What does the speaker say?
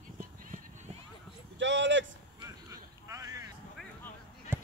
Good job, Alex.